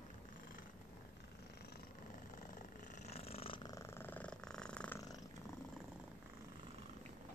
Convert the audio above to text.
(no speech)